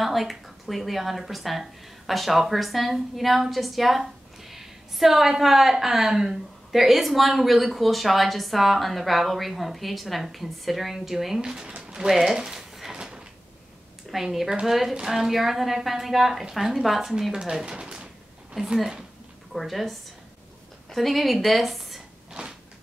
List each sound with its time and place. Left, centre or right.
0.0 s speech: centre
12.9 s a sound: centre
14.1 s speech: centre
18.5 s a woman's voice: centre
19.5 s a woman's voice: centre